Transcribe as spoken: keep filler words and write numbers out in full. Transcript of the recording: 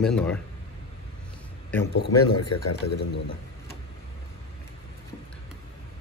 Menor. É um pouco menor que a carta grandona.